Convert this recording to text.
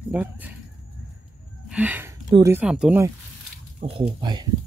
ดูดิสามตัวหน่อย โอ้โหไป